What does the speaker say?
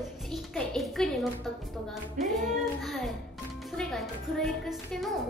一回エッグに乗ったことがあって、はい、それがプロエクステの。